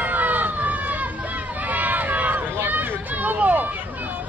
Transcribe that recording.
They locked in 2-1.